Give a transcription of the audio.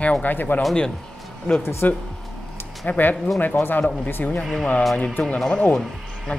Theo cái chạy qua đó liền. Được thực sự. FPS lúc này có dao động một tí xíu nha, nhưng mà nhìn chung là nó vẫn ổn.